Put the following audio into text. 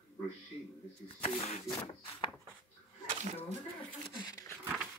Roisin, this is CID's. I can go over there, can't I?